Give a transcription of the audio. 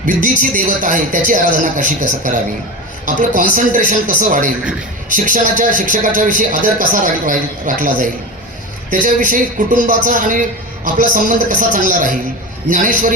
विद्येची देवता आहे, त्याची आराधना कशी कसं करावी, आपलं कॉन्सन्ट्रेशन कसं वाढेल, शिक्षकाच्या विषयी आदर कसा राखला जाईल, त्याच्याविषयी कुटुंबाचा आणि आपला संबंध कसा चांगला राहील, ज्ञानेश्वरी.